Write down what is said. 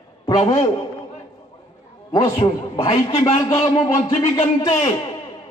ପ୍ରଭୁ, ମୋ ଭାଇକି ମାରିଦେଲ, ମୁଁ ବଞ୍ଚିବି କେମିତି?